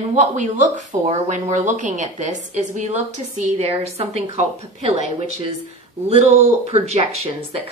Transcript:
And what we look for when we're looking at this is we look to see there's something called papillae, which is little projections that